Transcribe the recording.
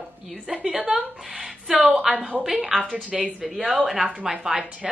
use any of them. So I'm hoping after today's video and after my 5 tips,